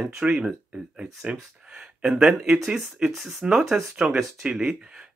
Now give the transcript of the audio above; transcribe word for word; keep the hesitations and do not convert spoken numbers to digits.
Century, it seems. And then it is it's not as strong as chili.